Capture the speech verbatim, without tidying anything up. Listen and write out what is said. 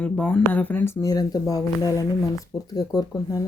బాగున్నారా ఫ్రెండ్స్? మీరంతా బాగుండాలని మనస్ఫూర్తిగా కోరుకుంటున్నాను.